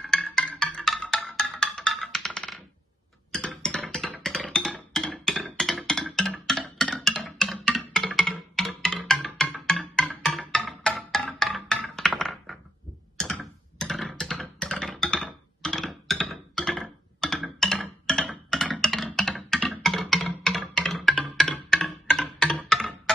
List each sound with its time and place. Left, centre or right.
0.0 s music: centre
13.2 s computer keyboard: centre